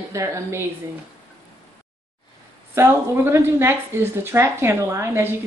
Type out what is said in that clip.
They're amazing. So what we're going to do next is the Trapp Candleline. As you can